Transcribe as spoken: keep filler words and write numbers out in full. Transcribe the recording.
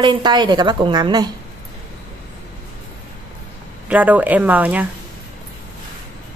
Lên tay để các bác cùng ngắm này. Rado M nha.